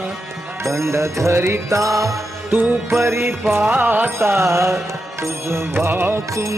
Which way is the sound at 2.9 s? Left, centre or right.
Right.